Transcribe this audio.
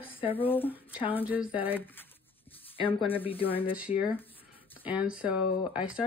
Several challenges that I am going to be doing this year. And so I started.